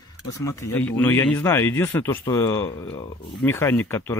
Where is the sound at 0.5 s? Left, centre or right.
Centre.